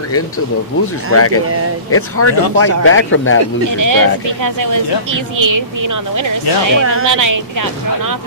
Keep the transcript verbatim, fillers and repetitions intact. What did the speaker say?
Into the losers bracket. It's hard to fight back from that losers It is bracket. because it was Yep. easy being on the winner's Yeah. side, and then I got thrown off.